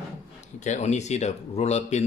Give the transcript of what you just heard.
You can only see the roller pin